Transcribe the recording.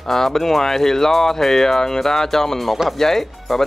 Bên ngoài thì lo thì người ta cho mình một cái hộp giấy và bên.